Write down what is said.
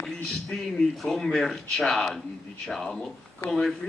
Listini commerciali, diciamo, come.